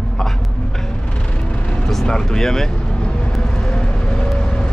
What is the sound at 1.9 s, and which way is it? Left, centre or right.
Speech, centre.